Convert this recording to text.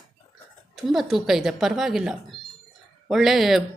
ತುಂಬ ತೂಕ ಇದೆ, ಪರವಾಗಿಲ್ಲ, ಒಳ್ಳೆ.